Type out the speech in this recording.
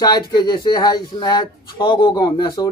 पंचायत के जैसे है, इसमें है 6 गो गाँव, मैसौरी।